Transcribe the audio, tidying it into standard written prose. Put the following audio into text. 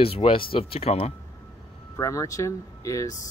Is west of Tacoma. Bremerton is